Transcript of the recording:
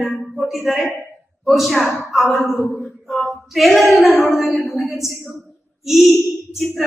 ಕೊಟ್ಟಿದ್ದಾರೆ. ಬಹುಶಃ ಆ ಒಂದು ಟ್ರೇಲರ್ ಅನ್ನ ನೋಡಿದಾಗ ನನಗನ್ಸಿದ್ದು ಈ ಚಿತ್ರ.